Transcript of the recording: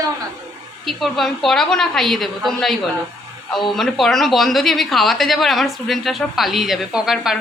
কি করবো আমি, পড়াবো না খাইয়ে দেবো, তোমরাই বলো। ও মানে পড়ানো বন্ধ দিয়ে আমি খাওয়াতে যাবো আর আমার স্টুডেন্টরা সব পালিয়ে যাবে, পগার পার।